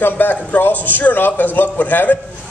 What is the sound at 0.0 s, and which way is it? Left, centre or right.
A man's voice, left.